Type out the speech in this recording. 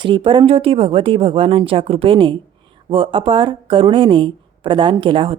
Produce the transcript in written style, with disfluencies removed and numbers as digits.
श्री परमज्योती भगवती भगवानांच्या कृपेने व अपार करुणेने प्रदान केला होता.